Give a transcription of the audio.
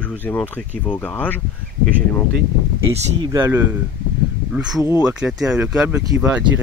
Je vous ai montré qui va au garage, que j'ai monté. Et ici, là, le fourreau avec la terre et le câble qui va directement.